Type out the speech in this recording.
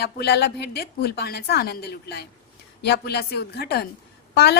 या पुलाला भेट देत पूल पाहण्याचा आनंद लुटलाय. या पुलाचे उद्घाटन पालक.